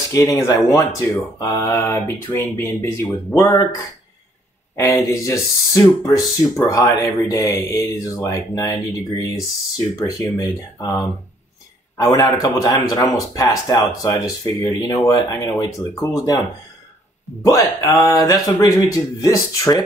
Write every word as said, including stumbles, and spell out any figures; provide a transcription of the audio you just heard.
Skating as I want to, uh, between being busy with work, and it's just super, super hot every day. It is like ninety degrees, super humid. Um, I went out a couple times and I almost passed out, so I just figured, you know what, I'm gonna wait till it cools down. But uh, that's what brings me to this trip.